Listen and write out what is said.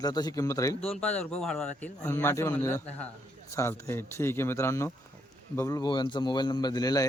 तशी किंमत राहील. 2-5 हजार रुपये वाढवा राहतील. आणि माटी असं म्हणलं हा. चालतंय, ठीक आहे. मित्रांनो, बबलू भाऊ यांचा मोबाईल नंबर दिलेला आहे.